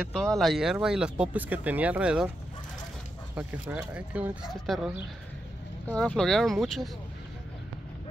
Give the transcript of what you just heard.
Toda la hierba y las popis que tenía alrededor. Para que fuera. Ay, qué bonita está esta rosa. Ahora florearon muchas.